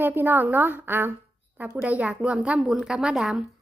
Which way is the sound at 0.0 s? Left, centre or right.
Right.